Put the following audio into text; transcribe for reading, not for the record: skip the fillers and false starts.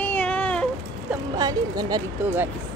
Yeah, Tambali. Ganda dito, guys.